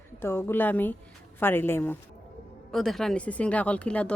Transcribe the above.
তো ওগুলা আমি ফারিলাইমু। ও দেখরা নি চিচিঙ্গা অকল কিলা।